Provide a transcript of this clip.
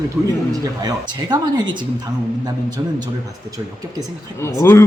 돌리고 움직여봐요. 제가 만약에 지금 당을 옮긴다면 저는 저를 봤을 때 저를 역겹게 생각할 것 같습니다.